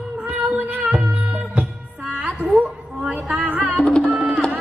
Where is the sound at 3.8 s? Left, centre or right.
Centre.